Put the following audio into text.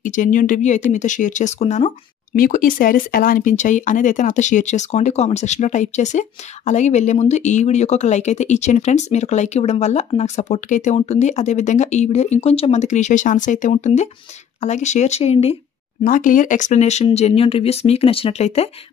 ఈ genuine review అయితే మీతో షేర్ చేసుకున్నాను. మీకు ఈ శారీస్ ఎలా అనిపించాయి అనేది అయితే నాతో షేర్ చేసుకోండి కామెంట్ సెక్షన్లో టైప్ చేసి. అలాగే వెళ్ళే ముందు ఈ వీడియోకి ఒక లైక్ అయితే ఇచ్చేయండి ఫ్రెండ్స్. మీరు ఒక లైక్ ఇవ్వడం వల్ల నాకు సపోర్ట్గా అయితే ఉంటుంది. అదేవిధంగా ఈ వీడియో ఇంకొంచెం మందికి రీచ్ అయ్యే ఛాన్స్ అయితే ఉంటుంది. అలాగే షేర్ చేయండి. నా clear explanation, genuine reviews మీకు నచ్చినట్లయితే.